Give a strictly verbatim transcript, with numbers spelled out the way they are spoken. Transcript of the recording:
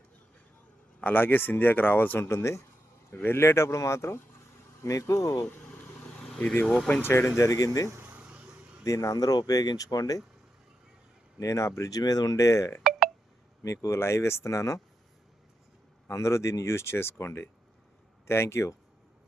అలాగే సింధియాకి రావాల్సి ఉంటుంది. వెళ్ళేటప్పుడు మాత్రం మీకు ఇది ఓపెన్ చేయడం జరిగింది. దీన్ని అందరూ ఉపయోగించుకోండి. నేను ఆ బ్రిడ్జ్ మీద ఉండే మీకు లైవ్ ఇస్తున్నాను. అందరూ దీన్ని యూజ్ చేసుకోండి. Thank you.